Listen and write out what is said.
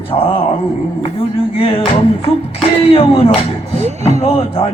장주죽에 엄숙히 영을 불러다니.